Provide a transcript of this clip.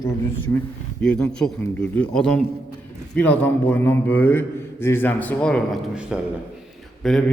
Gördüyünüz kimi yerdən çox hündürdür. Bir adam boyundan böyük zirzəmisi var, hörmətli müştərilər. Belə bir